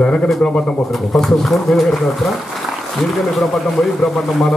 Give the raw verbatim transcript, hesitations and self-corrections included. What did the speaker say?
వెనకనే ఇబ్రహీంపట్నం పోతారు. First school మీ దగ్గరికి వచ్చిన వీడికెళ్ళి ఇబ్రహీంపట్నం పోయి ఇబ్రహీంపట్నం.